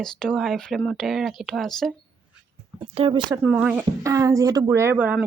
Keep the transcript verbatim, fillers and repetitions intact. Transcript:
গেছটো হাই ফ্লেমতে ৰাখি থোৱা আছে। তাৰপিছত মই যিহেতু গুড়েৰে বৰা।